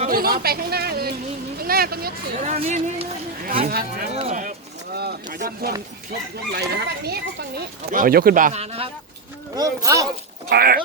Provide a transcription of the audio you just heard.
นู่นไปข้างหน้าเลย ข้างหน้าต้องยกสูง ยกท่วมไหลนะครับ ฝั่งนี้เขาฝั่งนี้ เอายกขึ้นมา เอา